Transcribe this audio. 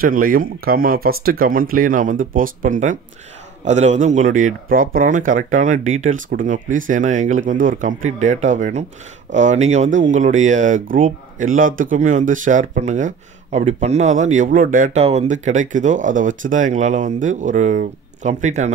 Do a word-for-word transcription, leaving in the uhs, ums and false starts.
டிஸ்கிரிப்ஷன்லையும் கம ஃபஸ்ட்டு கமெண்ட்லேயும் நான் வந்து போஸ்ட் பண்ணுறேன். அதில் வந்து உங்களுடைய ப்ராப்பரான கரெக்டான டீட்டெயில்ஸ் கொடுங்க ப்ளீஸ். ஏன்னா எங்களுக்கு வந்து ஒரு கம்ப்ளீட் டேட்டா வேணும். நீங்கள் வந்து உங்களுடைய குரூப் எல்லாத்துக்குமே வந்து ஷேர் பண்ணுங்கள். அப்படி பண்ணாதான் எவ்வளோ டேட்டா வந்து கிடைக்குதோ அதை வச்சு தான் எங்களால் வந்து ஒரு கம்ப்ளீட்.